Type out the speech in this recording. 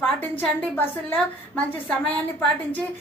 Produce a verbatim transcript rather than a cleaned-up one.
పాటించండి. బస్సుల్లో మంచి సమయాన్ని పాటించి.